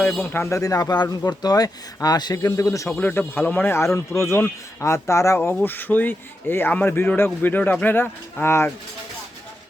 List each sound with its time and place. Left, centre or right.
0.0 s speech: centre
0.3 s speech: left
0.6 s speech: left
2.9 s speech: centre; by 5.4 s left
5.6 s speech: left